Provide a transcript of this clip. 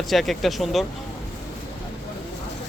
এক একটা সুন্দর।